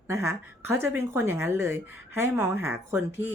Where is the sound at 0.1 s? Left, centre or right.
Centre.